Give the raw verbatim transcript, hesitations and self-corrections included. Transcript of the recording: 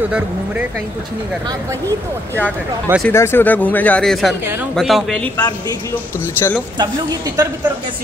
उधर घूम रहे, कहीं कुछ नहीं कर रहे। हाँ वही तो, क्या करें, बस इधर से उधर घूमे जा रहे हैं सर। कह रहा हूँ बताओ। वैली पार्क देख लो। तो चलो। सब लोग ये तितर बितर कैसे।